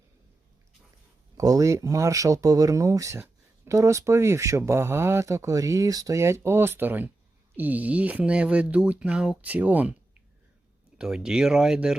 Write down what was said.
Коли маршал повернувся, то розповів, що багато корів стоять осторонь і їх не ведуть на аукціон. Тоді Райдер